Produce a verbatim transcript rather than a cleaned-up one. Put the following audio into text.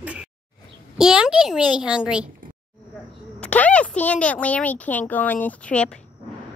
Yeah, I'm getting really hungry. It's kind of sad that Larry can't go on this trip.